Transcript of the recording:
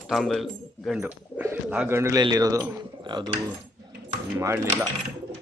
ತಾಮ್ರಲ್ ಗಂಡು. ಎಲ್ಲ ಗಂಡುಗಳಲ್ಲಿರೋದು, ಯಾವುದು ಮಾಡಲಿಲ್ಲ.